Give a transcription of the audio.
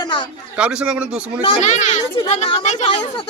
না। কারোর সঙ্গে কোনো দুশ্মনী ছিল না? ছিল না, আমার ভাইয়ের সাথে।